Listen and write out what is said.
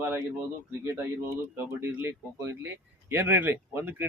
ಆಗಿರ್ಬೋದು, ಕ್ರಿಕೆಟ್ ಆಗಿರ್ಬೋದು, ಕಬಡ್ಡಿ ಇರಲಿ, ಖೋಖೋ ಇರಲಿ, ಏನಾರ ಇರಲಿ, ಒಂದು ಕ್ರೀಡೆ.